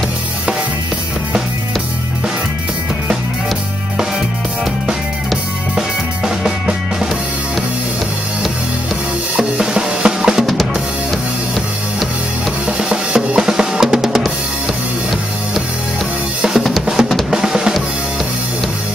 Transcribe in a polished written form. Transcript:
(no speech)